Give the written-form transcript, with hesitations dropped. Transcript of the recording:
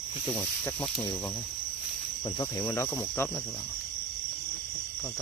Nói chung là chắc mất nhiều bạn ơi. Mình phát hiện bên đó có một tốp nữa các bạn. Con.